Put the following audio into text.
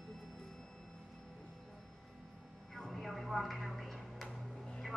Help me, Obi-Wan Kenobi.